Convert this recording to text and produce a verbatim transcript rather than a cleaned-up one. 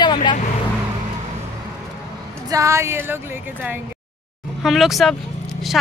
আমরা जहाँ ये लोग लेके जाएंगे। हम लोग सब।